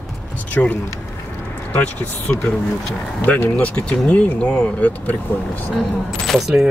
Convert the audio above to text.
С черным. В тачке супер уютно. Да, немножко темнее, но это прикольно все равно. В последнее